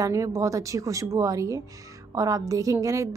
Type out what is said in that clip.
में बहुत अच्छी खुशबू आ रही है और आप देखेंगे ना।